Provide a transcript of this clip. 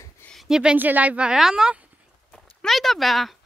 Nie będzie live'a rano. No i dobra.